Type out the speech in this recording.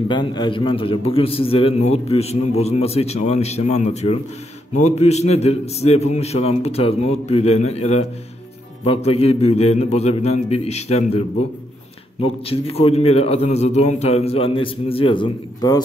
Ben Ercüment Hoca. Bugün sizlere nohut büyüsünün bozulması için olan işlemi anlatıyorum. Nohut büyüsü nedir? Size yapılmış olan bu tarz nohut büyülerini ya da baklagil büyülerini bozabilen bir işlemdir bu. Çizgi koyduğum yere adınızı, doğum tarihinizi ve anne isminizi yazın. Daha